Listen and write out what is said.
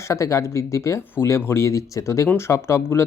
সাথে গাছ বৃদ্ধি পেয়ে ফুলে ভরিয়ে দিচ্ছে। তো দেখুন সব টবগুলো।